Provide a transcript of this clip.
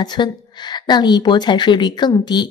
村，那里博彩税率更低。